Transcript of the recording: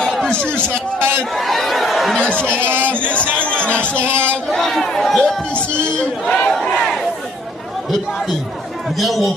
The shoe shine. Una sure? Una sure? APC. APC. We get work.